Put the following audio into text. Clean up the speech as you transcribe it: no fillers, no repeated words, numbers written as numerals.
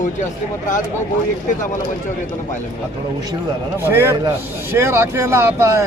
भाऊची असते, मात्र आज भाऊ भाऊ एकटेच आम्हाला मंचावर येताना पाहायला मिळालं. थोडा उशीर झाला ना मला शेर यायला. शेर अकेला आता है.